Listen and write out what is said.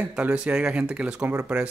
Tal vez si haya gente que les compre, pero.